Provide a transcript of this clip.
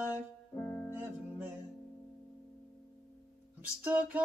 I've ever met. I'm stuck.